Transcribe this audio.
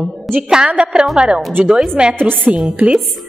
De cada pão varão de 2 metros simples.